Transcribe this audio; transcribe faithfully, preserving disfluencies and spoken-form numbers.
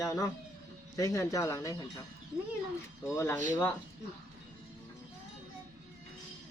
จ้าเนาะใช้เฮือนเจ้าหลังได้เฮือนเจ้า นี่เลย โอ้หลังนี้บ่